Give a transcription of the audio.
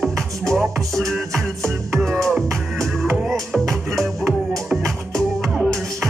Тьма посреди тебя, перо под ребро. Ну кто если